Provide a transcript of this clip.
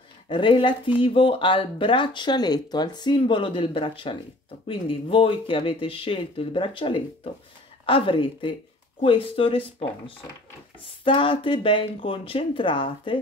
relativo al braccialetto, al simbolo del braccialetto. Quindi voi che avete scelto il braccialetto avrete questo responso. State ben concentrate.